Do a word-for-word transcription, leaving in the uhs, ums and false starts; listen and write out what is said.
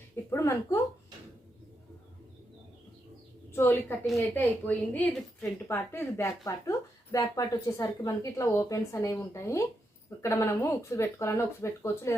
ఇప్పుడు మనకు చోలి కటింగ్ అయితే అయిపోయింది. ఇది ఫ్రంట్ పార్ట్, ఇది back part. Back part వచ్చేసరికి మనకి ఇట్లా ఓపెన్స్ అనేవి ఉంటాయి. ఇక్కడ మనము ఉక్సు పెట్టుకోవాలన్నా ఉక్సు పెట్టుకోవచ్చు. లేదా.